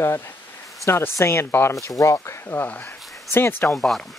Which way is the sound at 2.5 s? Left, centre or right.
Left.